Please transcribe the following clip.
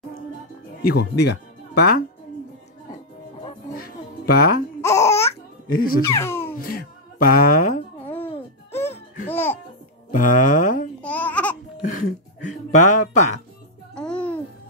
Hijo, diga, pa, pa, eso sí. Pa, pa, pa, pa.